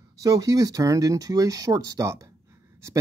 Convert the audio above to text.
So he was turned into a shortstop.